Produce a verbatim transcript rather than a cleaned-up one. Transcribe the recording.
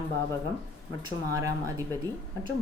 பாவகம் மற்றும் ஆறாம் அதிபதி மற்றும்.